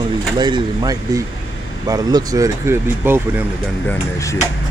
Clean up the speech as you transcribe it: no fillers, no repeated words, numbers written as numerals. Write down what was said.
One of these ladies, it might be, by the looks of it, it could be both of them that done done that shit.